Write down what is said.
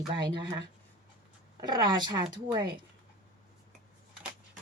ใบนะคะ ราชาถ้วย